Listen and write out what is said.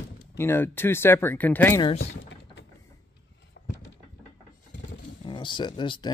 You know, two separate containers. I'll set this down.